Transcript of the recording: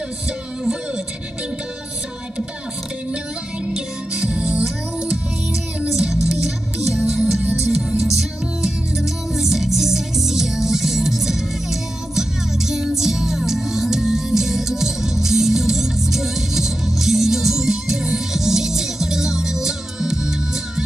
So rude, think outside the box, then you like it. Hello, my name is Yappy Yappy yo. 말투 멍청한데 몸은 sexy sexy yo. 그럼 다이아 black and yellow. 나의.